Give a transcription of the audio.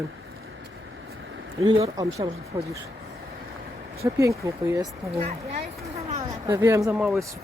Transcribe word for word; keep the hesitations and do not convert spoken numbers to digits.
Junior, o, myślałam, że wchodzisz. Przepięknie to jest. No, Ja, ja jestem za mała. Ja wiem, za mało jest.